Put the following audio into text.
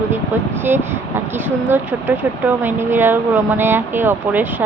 করছে। আর কি সুন্দর ছোট্ট ছোট্ট মিনি বিড়ালগুলো মানে একে অপরের সাথে।